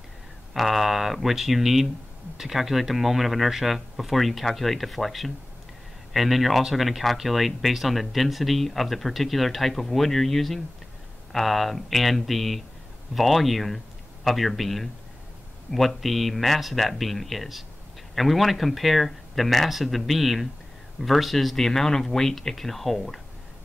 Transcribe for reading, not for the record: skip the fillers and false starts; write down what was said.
which you need to calculate the moment of inertia before you calculate deflection. And then you're also going to calculate, based on the density of the particular type of wood you're using and the volume of your beam, what the mass of that beam is. And we want to compare the mass of the beam versus the amount of weight it can hold.